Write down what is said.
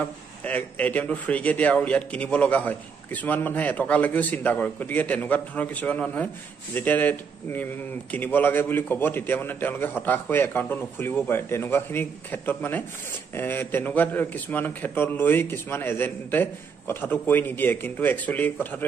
ATMটো ফ্ৰীকৈ দিয়ে আৰু ইয়াত কিনিব লগা হয়। কিছুমান মানুহে এটকালৈকেও চিন্তা কৰে। গতিকে তেনেকুৱা ধৰণৰ কিছুমান মানুহে যেতিয়া কিনিব লাগে বুলি ক'ব, তেতিয়া মানে তেওঁলোকে হতাশ হৈ একাউণ্টটো নুখুলিব পাৰে। তেনেকুৱাখিনি ক্ষেত্ৰত মানে তেনেকুৱা কিছুমান ক্ষেত্ৰত লৈ কিছুমান এজেণ্টে কথাটো কৈ নিদিয়ে, কিন্তু একচুৱেলি কথাটো।